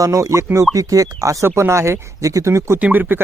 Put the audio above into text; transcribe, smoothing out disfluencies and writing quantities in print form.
एकमेव पीक एक असं पण आहे जे की तुम्ही कोथिंबीर पिका.